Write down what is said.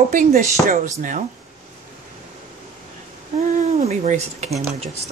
Hoping this shows now. Let me raise the camera just